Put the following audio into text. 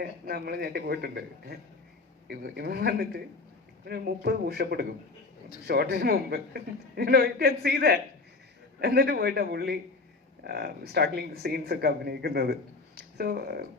നമ്മൾ ഞെട്ടി പോയിട്ടുണ്ട്. ഇവ വന്നിട്ട് ഒരു 30 പുഷപ്പ് എടുക്കും ഷോട്ടിന് മുമ്പ്. You can see that. എന്നിട്ട് പോയിട്ടാ പുള്ളി സ്ട്രഗ്ലിംഗ് സീൻസ് ഒക്കെ അഭിനയിക്കുന്നത്. സോ.